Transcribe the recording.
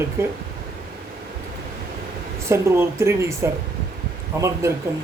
சென்று ஒரு திருவீசர் அமர்ந்திருக்கும்.